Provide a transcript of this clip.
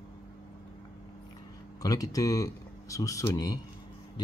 Kalau kita susun ni, dia